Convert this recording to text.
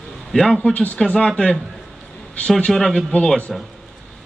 Я вам хочу сказати, що вчора відбулося.